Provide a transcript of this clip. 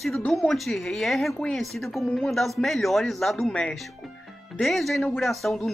Do Monterrey é reconhecida como uma das melhores lá do México. Desde a inauguração do